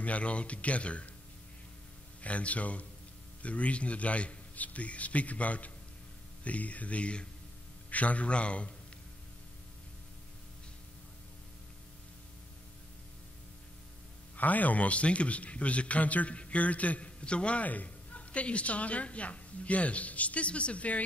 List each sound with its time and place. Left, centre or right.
0.0 s a woman's voice: left
2.2 s a woman's voice: left
14.3 s a woman's voice: left
17.6 s a woman's voice: left